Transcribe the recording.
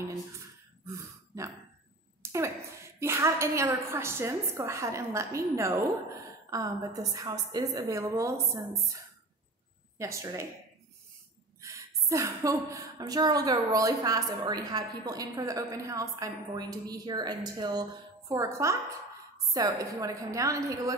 And no. Anyway, if you have any other questions, go ahead and let me know. But this house is available since yesterday. So I'm sure it'll go really fast. I've already had people in for the open house. I'm going to be here until 4 o'clock. So if you want to come down and take a look.